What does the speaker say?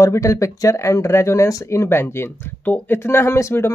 Orbital picture and resonance in benzene. तो इतना हम इस वीडियो में।